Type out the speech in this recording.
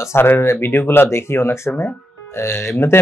স্যারের ভিডিওগুলো দেখি অনেক সময়, এমনিতে।